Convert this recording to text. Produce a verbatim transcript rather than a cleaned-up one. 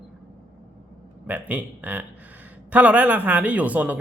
แบบนี้นะ ถ้าเราได้ราคาที่อยู่โซนตรง